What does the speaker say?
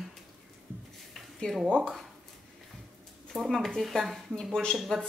Пирог. Форма где-то не больше 20.